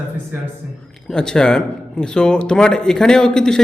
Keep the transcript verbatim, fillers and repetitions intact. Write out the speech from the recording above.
Efficiency. আচ্ছা, so তোমার এখানেও কিন্তু সেই।